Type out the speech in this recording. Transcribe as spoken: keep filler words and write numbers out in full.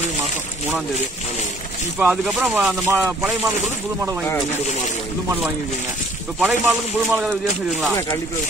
மாசம் மூணாம் தேதி. இப்போ அதுக்கப்புறம் அந்த பழைய மாடல் கொடுத்து புது மாடல் வாங்கிருக்கீங்க. புது மாடல் புது மாடல் வாங்கிருக்கீங்க. இப்போ பழைய மாடலுக்கும் புது மாடலுக்கு வித்தியாசம் இருக்குங்களா? கண்டிப்பாக.